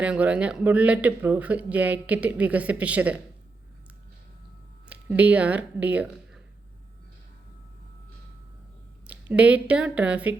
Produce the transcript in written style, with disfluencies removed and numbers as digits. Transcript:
കുറഞ്ഞ bullet proof jacket വികസിപ്പിച്ചത്? DRDO. Data traffic.